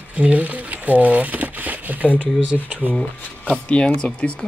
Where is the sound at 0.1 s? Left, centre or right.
Right.